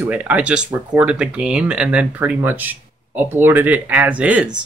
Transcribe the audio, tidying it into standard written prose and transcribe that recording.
it. I just recorded the game and then pretty much uploaded it as is.